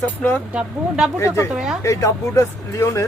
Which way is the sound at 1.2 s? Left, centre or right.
Left.